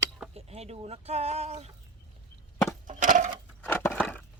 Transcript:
แกะให้ดูนะคะ